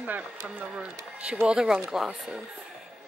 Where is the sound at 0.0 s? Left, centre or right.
Right.